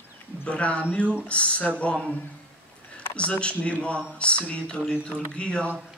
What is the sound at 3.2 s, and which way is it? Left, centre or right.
Speech, left.